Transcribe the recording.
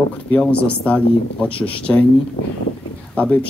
Krwią zostali oczyszczeni, aby